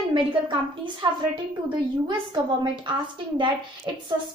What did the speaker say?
Medical companies have written to the US government asking that it